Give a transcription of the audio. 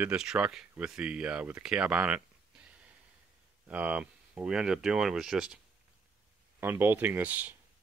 Did this truck with the cab on it. What we ended up doing was just unbolting this